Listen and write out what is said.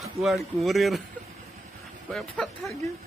Kuan kurir. Pepet lagi.